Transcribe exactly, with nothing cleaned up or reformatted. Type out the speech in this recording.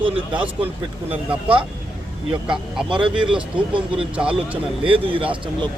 దాచుకొని పెట్టుకున్నారు తప్ప ఈ యొక్క అమరవీరుల స్తూపం గురించి ఆలోచన లేదు ఈ రాష్ట్రంలో.